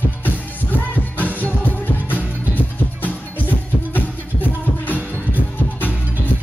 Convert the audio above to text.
Scratch my shoulder. Is that gonna make you feel alright?